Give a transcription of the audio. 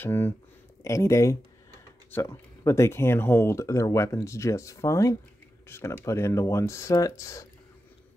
Any day. So, but they can hold their weapons just fine. Just going to put in the one set.